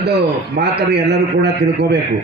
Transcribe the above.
ಒಂದು ಮಾತನ್ನು ಎಲ್ಲರೂ ಕೂಡ ತಿಳ್ಕೋಬೇಕು.